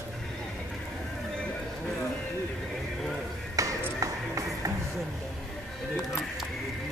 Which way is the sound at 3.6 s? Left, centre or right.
Right.